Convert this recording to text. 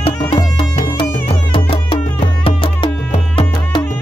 (no speech)